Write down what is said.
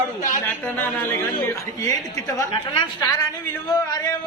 నటన అనాలి కానీ ఏంటి తిట్టవా? నటన స్టార్ అని విలువ. అరే.